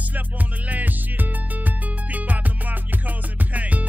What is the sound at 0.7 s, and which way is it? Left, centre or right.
Music, right.